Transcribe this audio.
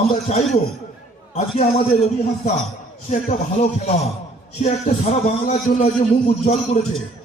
আমরা চাইবো আজকে আমাদের রবি হাঁসদা, সে একটা ভালো খেলোয়াড়, সে একটা সারা বাংলার জন্য আজকে মুখ উজ্জ্বল করেছে।